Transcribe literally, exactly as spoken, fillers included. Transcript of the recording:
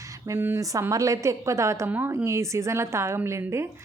మేము సమ్మర్లో అయితే ఎక్కువ తాగుతాము, ఈ సీజన్లో తాగంలేండి.